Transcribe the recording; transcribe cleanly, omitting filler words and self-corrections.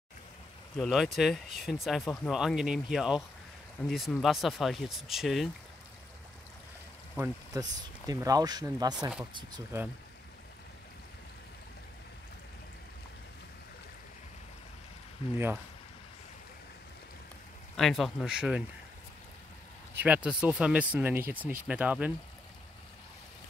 Jo Leute, ich find's einfach nur angenehm, hier auch an diesem Wasserfall hier zu chillen und dem rauschenden Wasser einfach zuzuhören. Ja. Einfach nur schön. Ich werde das so vermissen, wenn ich jetzt nicht mehr da bin.